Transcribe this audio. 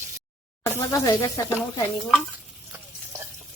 মাছ ভাজা হয়ে গেছে, এখন উঠাই নিব।